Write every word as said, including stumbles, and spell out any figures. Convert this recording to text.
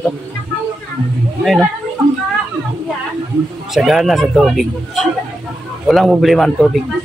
Ayun, no? Sagana sa tubig. Walang problema ang tubig.